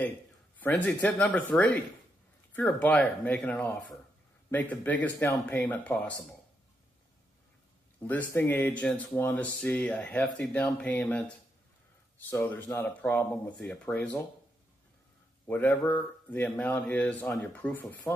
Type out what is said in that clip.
Frinzi tip number 3. If you're a buyer making an offer, make the biggest down payment possible. Listing agents want to see a hefty down payment so there's not a problem with the appraisal. Whatever the amount is on your proof of funds.